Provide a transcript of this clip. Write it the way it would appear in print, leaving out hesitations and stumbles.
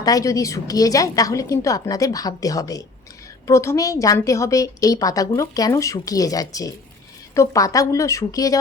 পাতায় যদি শুকিয়ে যায় তাহলে কিন্তু আপনাদের ভাবতে হবে। প্রথমে জানতে হবে এই পাতাগুলো কেন শুকিয়ে যাচ্ছে। তো পাতাগুলো শুকিয়ে যাওয়ার